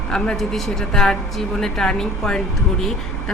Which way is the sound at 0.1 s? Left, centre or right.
Centre.